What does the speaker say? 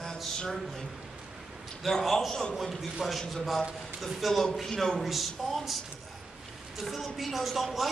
That certainly. There are also going to be questions about the Filipino response to that. The Filipinos don't like